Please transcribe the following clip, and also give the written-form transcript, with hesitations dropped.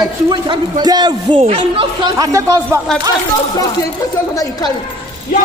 Devil. I'm not fancy. I take husband. I'm not fancy. Person that you carry.